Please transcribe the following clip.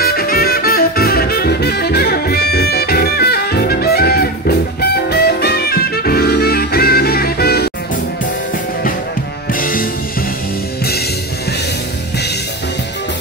(no speech)